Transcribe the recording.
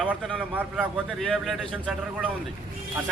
ప్రవర్తనలో మార్పు రాకపోతే రీహాబిలిటేషన్ సెంటర్ కూడా ఉంది. ఆ.